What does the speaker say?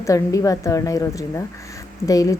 ಥಂಡಿ ವಾತಾವರಣ ಇರೋದ್ರಿಂದ ಡೈಲಿ.